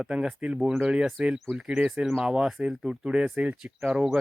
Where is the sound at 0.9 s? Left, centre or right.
Centre.